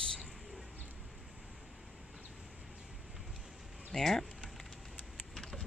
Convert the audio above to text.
There.